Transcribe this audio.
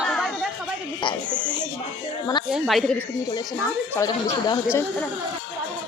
মানে বাড়ি থেকে বিস্কুট নিয়ে চলে এসেছে মা, সবাইকে এখন বিস্কুট দেওয়া হচ্ছে।